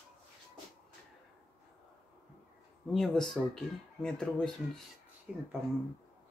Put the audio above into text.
Невысокий, 1,87 м, по-моему.